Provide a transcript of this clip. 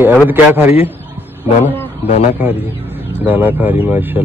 अहमद क्या खा रही है? दाना, दाना खा रही है, दाना खा रही माशाल्लाह।